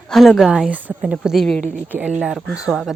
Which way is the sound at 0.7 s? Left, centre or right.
Right.